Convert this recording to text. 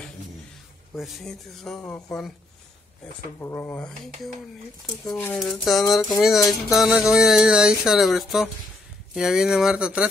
Pues sí, tesoro, Juan. Ese programa. Ay, qué bonito, qué bonito. Te van a dar comida, ahí te van a dar comida, ahí se le prestó. Y ya viene Marta atrás.